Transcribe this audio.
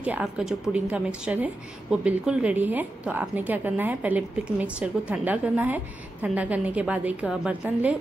कि आपका जो पुडिंग का मिक्सचर है वो बिल्कुल रेडी है। तो आपने क्या करना है, पहले मिक्सचर को ठंडा करना है। ठंडा करने के बाद एक बर्तन ले।